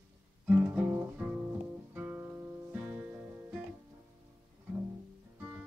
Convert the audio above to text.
(no speech)